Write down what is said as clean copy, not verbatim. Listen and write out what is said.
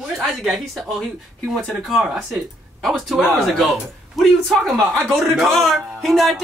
Where's Isaac at? He said, oh, he went to the car. I said, that was 2 hours ago. What are you talking about? I go to the car. He not